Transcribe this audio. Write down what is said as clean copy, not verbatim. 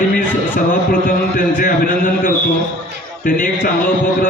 मी सर्वात प्रथम त्यांचे अभिनंदन करतो. त्यांनी एक चांगला उपक्रम.